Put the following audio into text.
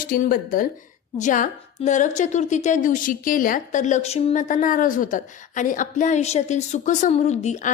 गोष्टींबद्दल ज्या नरक चतुर्थीच्या दिवशी केल्या तर लक्ष्मी माता नाराज होतात आणि आपल्या आयुष्यातील सुखसमृद्धी.